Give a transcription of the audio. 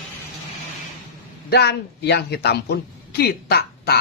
Dan yang hitam pun kita